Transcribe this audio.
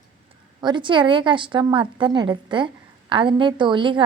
ഒരു ചെറിയ കഷ്ണം മത്തനെടുത്ത് അതിന്റെ തൊലി.